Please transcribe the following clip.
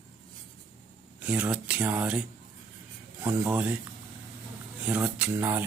26/9/24.